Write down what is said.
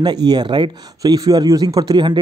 In a year, right? So if you are using for 300